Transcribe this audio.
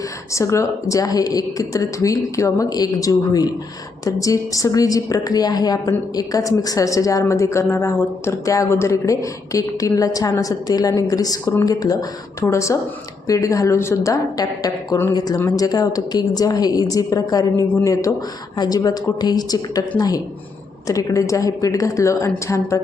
सगळं जे आहे एकत्रित होईल किंवा मग एकजीव होईल. तर जी सगळी जी प्रक्रिया आहे आपण एकाच मिक्सरच्या जारमध्ये करणार आहोत. तर त्या अगोदर इकडे केक टीनला छान असं तेलाने ग्रीस करून घेतलं, थोडंसं पीठ घालूनसुद्धा टॅप टॅप करून घेतलं. म्हणजे काय होतं, केक जे आहे इझी प्रकारे निघून येतो, अजिबात कुठेही चिकटत नाही. तर इकडे जे आहे पीठ घातलं आणि छान प्रकारे.